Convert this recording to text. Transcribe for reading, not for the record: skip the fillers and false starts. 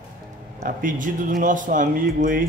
A pedido do nosso amigo aí,